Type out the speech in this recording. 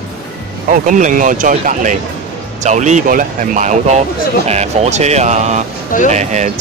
好，咁另外再隔離就呢個呢，係賣好多火車啊。